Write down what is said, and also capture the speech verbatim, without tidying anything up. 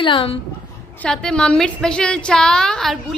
সাথে মাম্মির স্পেশাল চা আর।